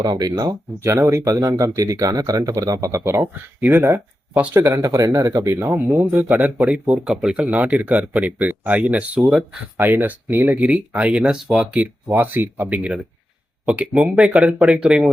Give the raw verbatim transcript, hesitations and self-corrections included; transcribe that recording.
அப்படின்னா ஜனவரி பதினான்காம் தேதிக்கான current affair தான் பார்க்க போகிறோம். இதில் first current affair என்ன இருக்கு அப்படின்னா, மூன்று கடற்படை போர்க்கப்பல்கள் நாட்டிற்கு அர்ப்பணிப்பு. INS Surat, INS Nilgiri, INS Vagir Wazir அப்படிங்கிறது. ஓகே, மும்பை கடற்படை துறைமுக.